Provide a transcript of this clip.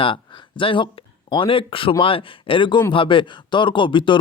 যাই হোক, অনেক সময় এরকমভাবে তর্ক বিতর্ক।